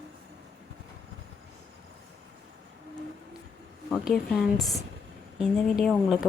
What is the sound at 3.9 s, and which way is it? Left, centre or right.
Speech, centre.